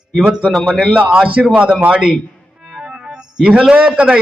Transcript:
ಇವತ್ತು ನಮ್ಮನ್ನೆಲ್ಲ ಆಶೀರ್ವಾದ ಮಾಡಿ ಇಹಲೋಕದ.